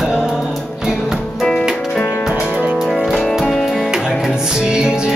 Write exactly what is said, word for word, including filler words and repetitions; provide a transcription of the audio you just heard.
You. I can see.